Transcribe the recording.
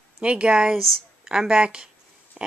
Hey guys, I'm back.